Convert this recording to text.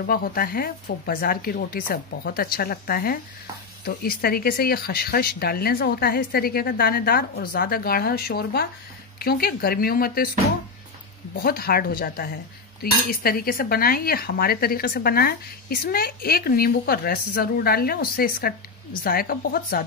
होता है वो बाज़ार की रोटी से बहुत अच्छा लगता है। तो इस तरीके से ये खसखस डालने से होता है इस तरीके का दानेदार और ज़्यादा गाढ़ा शोरबा, क्योंकि गर्मियों में तो इसको बहुत हार्ड हो जाता है। तो ये इस तरीके से बनाएं, ये हमारे तरीके से बनाएं। इसमें एक नींबू का रस ज़रूर डाल लें, उससे इसका जायका बहुत ज़्यादा।